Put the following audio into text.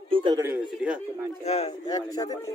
To Calcutta University. হ্যাঁ। হ্যাঁ, একসাথে।